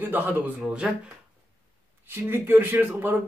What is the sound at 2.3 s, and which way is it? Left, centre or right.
Speech, right.